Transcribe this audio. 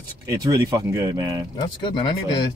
It's really fucking good, man. That's good, man. I need to.